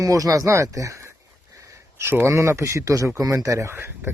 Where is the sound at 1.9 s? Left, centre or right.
Right.